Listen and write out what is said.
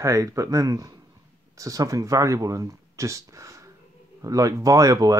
But then to something valuable and just like viable.